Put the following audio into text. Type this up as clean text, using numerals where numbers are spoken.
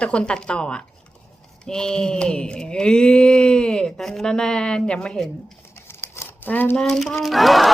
แต่คนตัดต่ออ่ะ นี่ ตันตันตันยังไม่เห็น ตันตันตัน